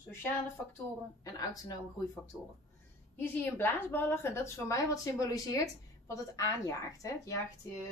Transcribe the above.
Sociale factoren en autonome groeifactoren. Hier zie je een blaasbalg en dat is voor mij wat symboliseert wat het aanjaagt. Hè? Het jaagt